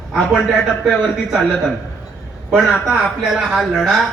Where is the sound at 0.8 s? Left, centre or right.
Centre.